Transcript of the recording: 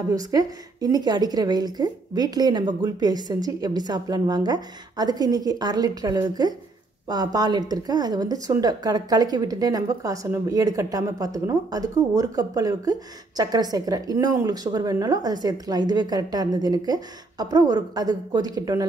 வியூஸ்க்கு இன்றைக்கி அடிக்கிற வெயிலுக்கு வீட்டிலேயே நம்ம குல்பி ஐஸ் செஞ்சு எப்படி சாப்பிட்லான்னு வாங்க. அதுக்கு இன்றைக்கி 1/2 லிட்டர் அளவுக்கு பால் எடுத்திருக்கேன். அதை வந்து சுண்டை கலக்கி விட்டுட்டே நம்ம காசணும், ஏடு கட்டாமல் பார்த்துக்கணும். அதுக்கு 1 கப் அளவுக்கு சர்க்கரை சேர்க்குறேன். இன்னும் உங்களுக்கு சுகர் வேணுனாலும் அதை சேர்த்துக்கலாம். இதுவே கரெக்டாக இருந்தது எனக்கு. அப்புறம் அது கொதிக்கட்டும்.